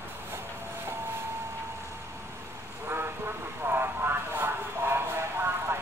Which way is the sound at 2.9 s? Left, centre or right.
Right.